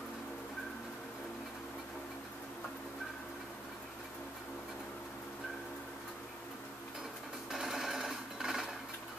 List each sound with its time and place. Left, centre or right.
7.5 s sewing machine: centre